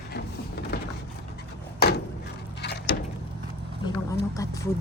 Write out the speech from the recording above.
Merong ano, cat food.